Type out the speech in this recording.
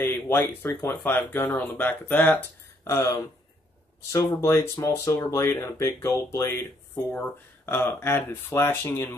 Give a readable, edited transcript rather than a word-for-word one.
A white 3.5 Gunner on the back of that. Silver blade, small silver blade, and a big gold blade for added flashing in.